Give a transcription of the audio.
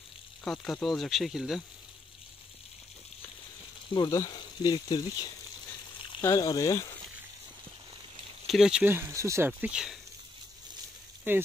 Kat kat olacak şekilde burada biriktirdik. Her araya kireç ve su serptik. En